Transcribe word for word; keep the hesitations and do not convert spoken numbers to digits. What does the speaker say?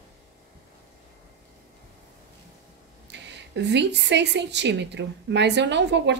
vinte e seis centímetros, mas eu não vou